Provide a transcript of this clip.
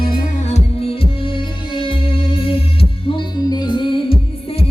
มาวันนี้ คงได้เห็นแส